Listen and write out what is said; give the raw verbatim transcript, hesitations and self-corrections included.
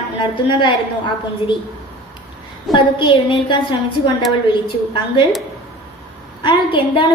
ഉണർത്തുന്നതായിരുന്നു ആ പുഞ്ചിരി. പതുക്കെ എഴുന്നേൽക്കാൻ ശ്രമിച്ചുകൊണ്ടവൾ വിളിച്ചു, അങ്കിൾ. അയാൾക്ക് എന്താണ്?